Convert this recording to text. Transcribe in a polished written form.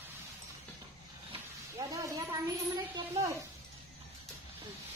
เดี๋ยวเด้อ เดี๋ยวทางนี้ยังไม่ได้เก็บเลย